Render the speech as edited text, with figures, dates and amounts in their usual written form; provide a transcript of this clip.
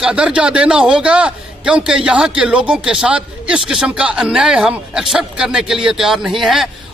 का दर्जा देना होगा, क्योंकि यहाँ के लोगों के साथ इस किस्म का अन्याय हम एक्सेप्ट करने के लिए तैयार नहीं है।